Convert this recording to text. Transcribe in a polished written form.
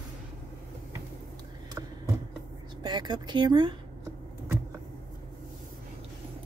Backup camera.